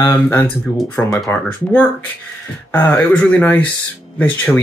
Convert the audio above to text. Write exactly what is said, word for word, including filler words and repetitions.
Um, and some people from my partner's work. Uh, it was really nice, nice chilly.